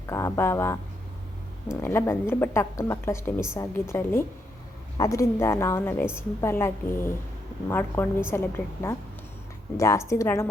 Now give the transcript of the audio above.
ಅಕ್ಕ, ಭಾವ ಎಲ್ಲ ಬಂದಿದ್ರು. ಬಟ್ ಅಕ್ಕನ ಮಕ್ಕಳಷ್ಟೇ ಮಿಸ್ ಆಗಿದ್ರಲ್ಲಿ. ಅದರಿಂದ ನಾವು ನಾವೇ ಸಿಂಪಲ್ಲಾಗಿ ಮಾಡ್ಕೊಂಡ್ವಿ ಸೆಲೆಬ್ರೇಟ್ನ. ಜಾಸ್ತಿ ಗ್ರ್ಯಾಂಡಾಗಿ.